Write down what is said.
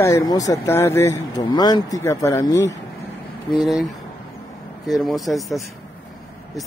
Hermosa tarde romántica para mí. Miren qué hermosas estas.